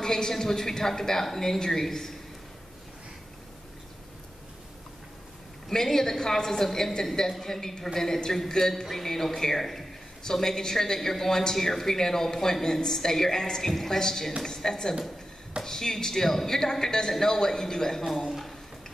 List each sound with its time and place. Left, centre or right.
0.0 s speech: left
5.7 s speech: centre
18.0 s speech: centre